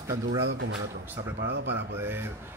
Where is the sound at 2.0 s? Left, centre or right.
Right.